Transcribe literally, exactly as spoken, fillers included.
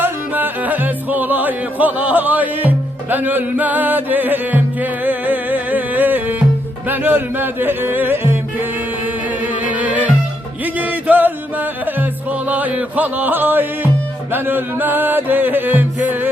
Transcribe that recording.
Ölmez kolay kolay, ben ölmedim ki, ben ölmedim ki. Yiğit ölmez kolay kolay, ben ölmedim ki.